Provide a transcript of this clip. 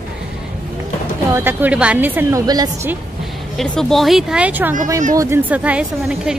ତ ତାକୁ ଏଠି ବାର୍ନିସ୍ ଆଣ୍ଡ ନୋବେଲ ଆସିଛି। ଏଠି ସବୁ ବହି ଥାଏ, ଛୁଆଙ୍କ ପାଇଁ ବହୁତ ଜିନିଷ ଥାଏ, ସେମାନେ ଖେଳି।